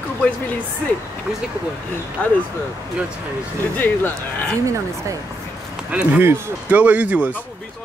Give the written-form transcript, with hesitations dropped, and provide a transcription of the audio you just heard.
Boy's really sick. Who's Little Boy? That is fam. You're Chinese. Legit, he's like, Zoom in on his face. Who's? Go where Uzi was.